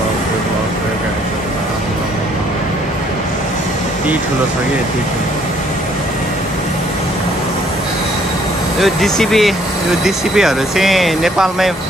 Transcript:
यति ठुलो छ कि यति ठुलो। यो डिसिपीहरू चाहिँ नेपालमै।